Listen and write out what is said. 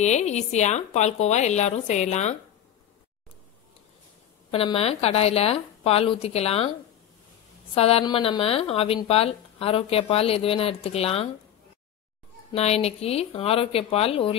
ஈஸியாக பால்கோவா எல்லாரும் செய்யலாம். இப்போ நம்ம கடாயில் பால் ஊற்றிக்கலாம். சாதாரணமாக நம்ம ஆவின் பால், ஆரோக்கிய பால் எது வேணால் எடுத்துக்கலாம். நான் இன்னைக்கு ஆரோக்கிய பால் 1